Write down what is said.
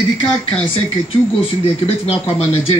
Edi kan sɛ nke two goals no deɛ nke betumi akɔ ama Nigeria.